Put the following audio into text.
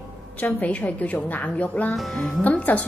將翡翠叫做硬玉啦。咁就算。